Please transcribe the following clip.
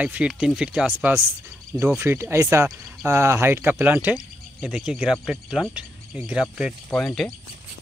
Feet 3 feet के आसपास, 2 feet ऐसा हाइट का प्लांट है। ये देखिए ग्राफ्टेड प्लांट, ये ग्राफ्टेड पॉइंट है।